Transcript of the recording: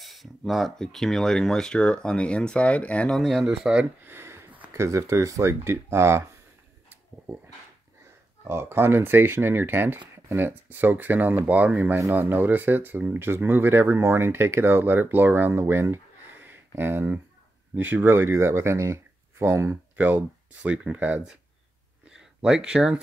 Not accumulating moisture on the inside and on the underside, because if there's like condensation in your tent and it soaks in on the bottom, you might not notice it. So just move it every morning, take it out, let it blow around the wind, and you should really do that with any foam filled sleeping pads. Like, share, and